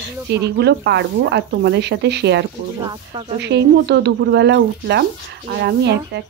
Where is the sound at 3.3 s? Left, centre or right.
Right.